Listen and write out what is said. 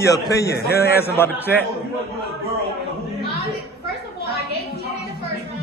Your opinion. He ain't asking about the chat. First of all, I gave DNA the first round.